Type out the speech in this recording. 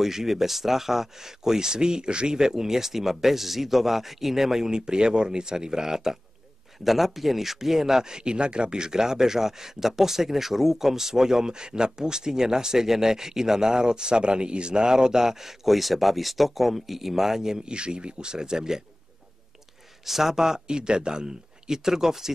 Koji živi bez straha, koji svi žive u mjestima bez zidova i nemaju ni prijevornica ni vrata. Da napljeniš plijena i nagrabiš grabeža, da posegneš rukom svojom na pustinje naseljene i na narod sabrani iz naroda, koji se bavi stokom i imanjem i živi usred zemlje. Saba i Dedan i trgovci.